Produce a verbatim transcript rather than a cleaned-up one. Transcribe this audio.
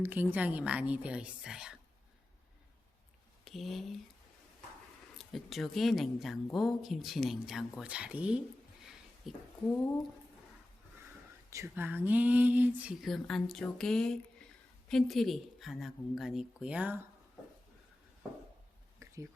굉장히 많이 되어 있어요. 이렇게 이쪽에 냉장고, 김치 냉장고 자리 있고, 주방에 지금 안쪽에 팬트리 하나 공간 있고요. 그리고